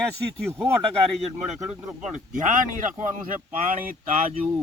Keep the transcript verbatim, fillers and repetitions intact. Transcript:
એંસી થી સો ટકા રિઝલ્ટ મળે ખેડૂત મિત્રો, પણ ધ્યાન એ રાખવાનું છે, પાણી તાજું.